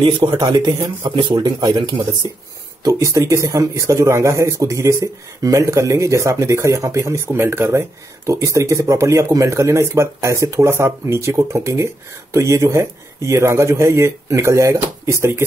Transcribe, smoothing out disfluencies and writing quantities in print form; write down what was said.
इसको हटा लेते हैं हम अपने सोल्डरिंग आयरन की मदद से। तो इस तरीके से हम इसका जो रांगा है इसको धीरे से मेल्ट कर लेंगे। जैसा आपने देखा यहाँ पे हम इसको मेल्ट कर रहे हैं। तो इस तरीके से प्रॉपरली आपको मेल्ट कर लेना। इसके बाद ऐसे थोड़ा सा आप नीचे को ठोकेंगे तो ये जो है ये रांगा जो है ये निकल जाएगा इस तरीके।